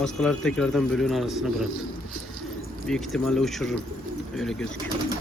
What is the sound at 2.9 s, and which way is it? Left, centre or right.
Speech, centre.